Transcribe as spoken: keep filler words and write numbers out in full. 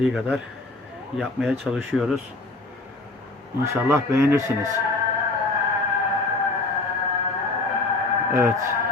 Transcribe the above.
Kadar yapmaya çalışıyoruz. İnşallah beğenirsiniz. Evet.